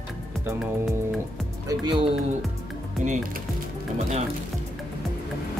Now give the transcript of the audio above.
Kita mau review ini remote-nya.